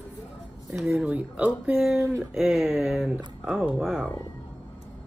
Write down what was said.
And then we open and oh wow.